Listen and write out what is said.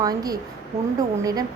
வாங்கி உண்டு உன்னிடம்.